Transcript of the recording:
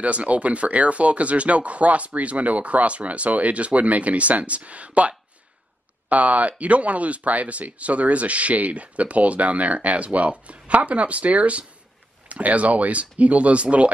Doesn't open for airflow because there's no cross breeze window across from it, so it just wouldn't make any sense. But you don't want to lose privacy, so there is a shade that pulls down there as well. Hopping upstairs, as always, Eagle does little